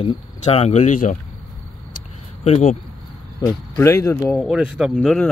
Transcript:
잘 안 걸리죠. 그리고 블레이드도 오래 쓰다 보면.